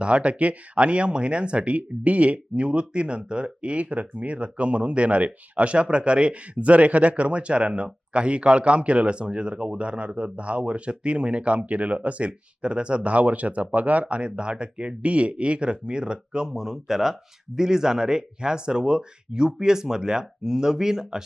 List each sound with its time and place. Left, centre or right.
0.0 s speech: right
16.5 s speech: centre